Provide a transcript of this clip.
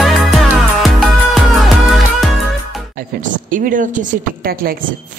Hi friends, ఈ వీడియోలో వచ్చేసి టిక్ టాక్ లైక్స్.